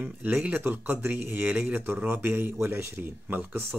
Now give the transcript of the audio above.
ليلة القدر هي ليلة 24، ما القصة؟